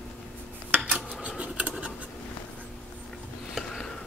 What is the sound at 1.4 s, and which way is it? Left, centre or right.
Scratch, right.